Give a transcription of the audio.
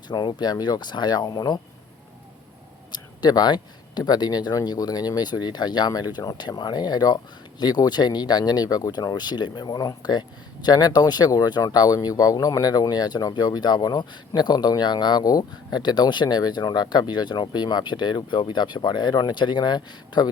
ကျွန်တော်တို့ပြန်ပြီးတော့ကစားရအောင်ပေါ့နော်။တစ်ပိုင်းတစ်ပတ်တီးနဲ့ကျွန်တော်ညီကိုသူငယ်ချင်းမိတ်ဆွေတွေဒါရမယ်လို့ကျွန်တော်ထင်ပါတယ်။အဲ့တော့လေးကိုချိန်နီးဒါညနေဘက်ကိုကျွန်တော်တို့ရှိလိမ့်မယ်ပေါ့နော်။ကဲကျန်တဲ့38ကိုတော့ကျွန်တော်တာဝန်မယူပါဘူးနော်။မနေ့တုန်းကကျွန်တော်ပြောပြီးသားပေါ့နော်။2 3 5ကို138နဲ့ပဲကျွန်တော်ဒါကတ်ပြီးတော့ကျွန်တော်ပေးမှာဖြစ်တယ်လို့ပြောပြီးသားဖြစ်ပါတယ်။အဲ့တော့နှစ်ချက်ဒီကနထွက်။